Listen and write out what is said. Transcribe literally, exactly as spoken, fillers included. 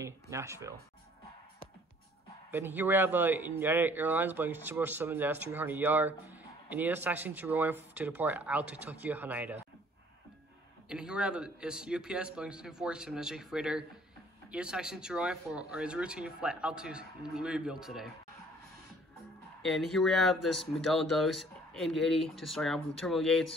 Nashville. Then here we have a United Airlines Boeing seven oh seven dash three hundred E R, and it is taxiing to runway to depart out to Tokyo Haneda. And here we have a, this U P S Boeing seven forty-seven dash eight freighter. It is taxiing to runway for his routine flight out to Louisville today. And here we have this McDonnell Douglas M D eighty to start out with the terminal gates.